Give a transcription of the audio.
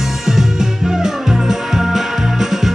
(no speech)